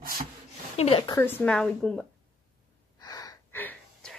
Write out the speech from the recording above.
Maybe that cursed Maui Goomba. It's right.